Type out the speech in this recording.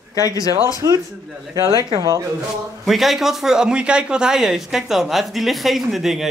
Kijk eens even, alles goed? Ja, lekker man. Moet je kijken wat hij heeft. Kijk dan, hij heeft die lichtgevende dingen.